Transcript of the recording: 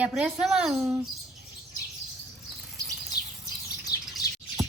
આપણે સવાણું.